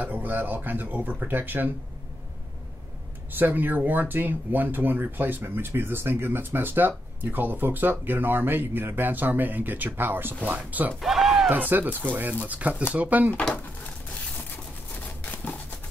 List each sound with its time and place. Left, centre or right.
0.0 s speech: right
3.3 s speech: right
11.0 s music: centre
11.5 s speech: right
13.3 s speech: centre
15.2 s a sound: left